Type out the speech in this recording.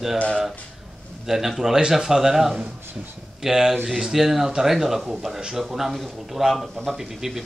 De naturalesa federal que existien en el terreny de la cooperació econòmica, cultural, pi, pi, pi, pi.